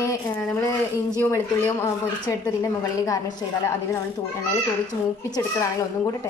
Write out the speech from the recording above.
നമ്മൾ ഇഞ്ചിയും വെളുത്തുള്ളിയും പൊരിച്ചെടുത്തതിന്റെ മുകളിൽ ഗാർണിഷ് ചെയ്താൽ അതിൽ നമ്മൾ എണ്ണയിൽ തൂവിച്ച് മൂപ്പിച്ചെടുത്തതാണെങ്കിൽ ഒന്നും കൂടി.